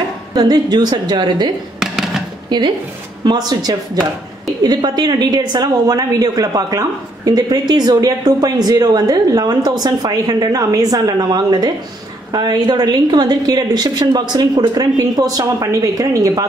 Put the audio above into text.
இது வந்து juicer jar, இது master chef jar. இது பற்றின டீட்டெயில்ஸ் எல்லாம் ஒவ்வொன்றா வீடியோக்குள்ளே பார்க்கலாம். இந்த பிரீத்தி ஜோடியாக் 2.0 வந்து 11,500 அமேசானில் நான் வாங்கினது. இதோட லிங்க் வந்து கீழே டிஸ்கிரிப்ஷன் பாக்ஸ்லையும் கொடுக்குறேன், பின் போஸ்ட்டாகவும் பண்ணி வைக்கிறேன், நீங்கள்.